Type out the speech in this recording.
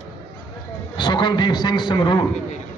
Sukhandeep Singh Sangrur.